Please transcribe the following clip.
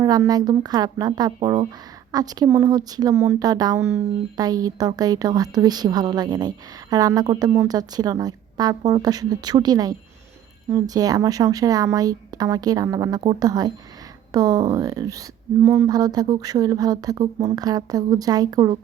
রান্না একদম খারাপ না, তারপরও আজকে মনে হচ্ছিল মনটা ডাউন, তাই তরকারিটাও অত বেশি ভালো লাগে নাই, আর রান্না করতে মন চাচ্ছিল না। তারপরও তো আসলে ছুটি নাই যে আমার সংসারে আমাকেই রান্নাবান্না করতে হয়। তো মন ভালো থাকুক, শরীর ভালো থাকুক, মন খারাপ থাকুক, যাই করুক।